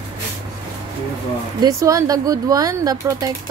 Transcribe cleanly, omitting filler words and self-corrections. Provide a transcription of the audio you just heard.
We have This one, the good one, the protector.